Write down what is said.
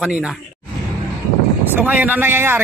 Kanina. So ngayon, ang nangyayari,